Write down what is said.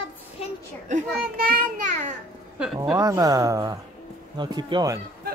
Pincher. Banana. Moana. No, keep going.